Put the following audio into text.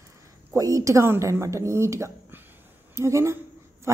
క్వైట్గా ఉంటాయి అన్నమాట, నీట్గా. ఓకేనా?